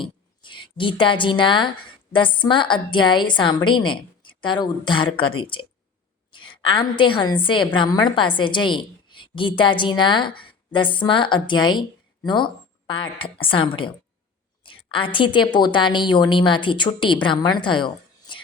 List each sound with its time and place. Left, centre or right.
0.0 s a woman's voice: centre